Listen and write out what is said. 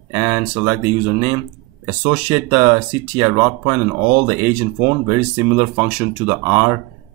And select the username. Associate the CTI route point and all the agent phone. Very similar function to the R.